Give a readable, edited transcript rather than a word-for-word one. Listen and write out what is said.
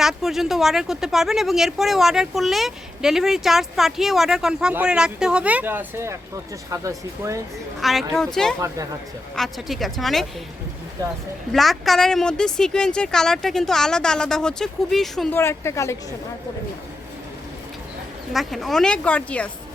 রাত পর্যন্ত অর্ডার করতে পারবেন এবং এরপরে অর্ডার করলে ডেলিভারি চার্জ পাঠিয়ে অর্ডার কনফার্ম করে রাখতে হবে। আছে, একটা হচ্ছে সাদা সিকোয়েন্স, আর একটা হচ্ছে কপার দেখাচ্ছে। আচ্ছা ঠিক আছে, মানে দুইটা আছে। ব্ল্যাক কালারের মধ্যে সিকোয়েন্সের কালারটা কিন্তু আলাদা আলাদা হচ্ছে। খুবই সুন্দর একটা কালেকশন। আর করে নিন, দেখেন অনেক গর্জিয়াস।